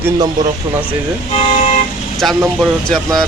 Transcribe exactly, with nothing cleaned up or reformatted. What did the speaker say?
তিন নম্বর অপশন আছে এই যে। চার নম্বরে হচ্ছে আপনার।